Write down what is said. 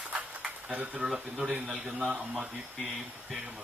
തരത്തിലുള്ള പിന്തുണയും നൽകുന്ന അമ്മ ദീപ്തിയെയും പ്രത്യേകം.